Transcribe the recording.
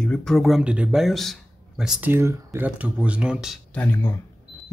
Reprogrammed the BIOS, but still the laptop was not turning on.